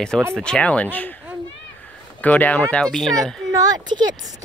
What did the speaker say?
So what's the challenge? Go down without being a... Not to get